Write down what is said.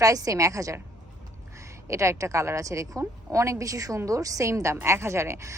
Price same 1000। এটা একটা colour আছে দেখুন, অনেক বেশি সুন্দর, সেম দাম 1000-এ।